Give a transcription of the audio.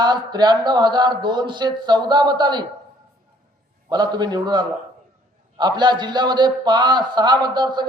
आज 93,214 मतांनी मला तुम्ही निवडून आणला. आपल्या जिल्ह्यामध्ये 5-6 मतदारसंघ.